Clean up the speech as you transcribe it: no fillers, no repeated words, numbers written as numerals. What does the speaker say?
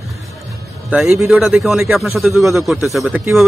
তা এই ভিডিওটা দেখে অনেকে আপনার সাথে যোগাযোগ করতে চাইবে, তা কিভাবে?